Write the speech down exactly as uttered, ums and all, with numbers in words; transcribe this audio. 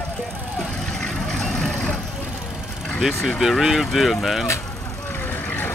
This is the real deal, man.